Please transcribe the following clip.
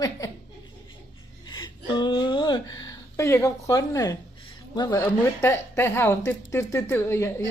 เออ ก็อย่างกับคนน่ะ มันแบบเอามือแตะ แตะเท้ามันตึ๊ดตึ๊ดตึ๊ดตึ๊ด